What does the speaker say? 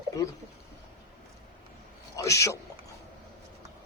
Dur. Maşallah.